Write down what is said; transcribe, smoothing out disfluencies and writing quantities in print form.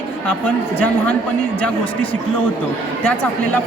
आपण ज्या लहानपणी ज्या गोष्टी शिकलो होतो त्याच आपल्याला.